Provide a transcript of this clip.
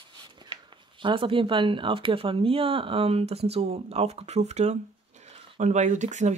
Aber das ist auf jeden Fall ein Aufkleber von mir. Das sind so aufgeproofte. Und weil die so dick sind, habe ich